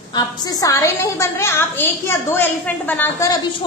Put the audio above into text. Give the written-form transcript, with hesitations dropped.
आपसे सारे नहीं बन रहे, आप एक या दो एलिफेंट बनाकर अभी छोड़।